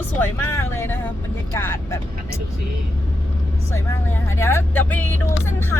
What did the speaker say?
สวยมากเลยนะคะบรรยากาศแบบ หันให้ดูสิ สวยมากเลยนะคะเดี๋ยวไปดูเส้นทาง